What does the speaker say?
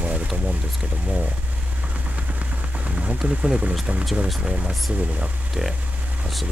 もらえると思うんですけども、本当にくねくねした道がですね、まっすぐになって走り